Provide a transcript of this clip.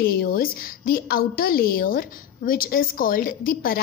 Layers, the outer layer, which is called the